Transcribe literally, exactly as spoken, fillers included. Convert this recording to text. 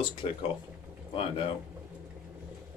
Click off. Find out.